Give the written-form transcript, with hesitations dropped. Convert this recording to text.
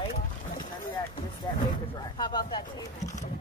None of that, just that Baker's rack. How about that table?